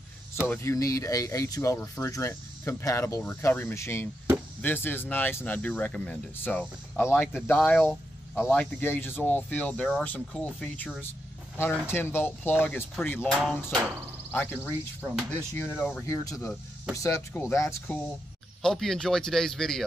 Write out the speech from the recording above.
So if you need a A2L refrigerant compatible recovery machine, this is nice and I do recommend it. So I like the dial. I like the gauges oil field. There are some cool features. 110 volt plug is pretty long, so I can reach from this unit over here to the receptacle. That's cool. Hope you enjoyed today's video.